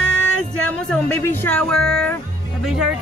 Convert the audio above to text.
Ya vamos a un baby shower. El baby shower.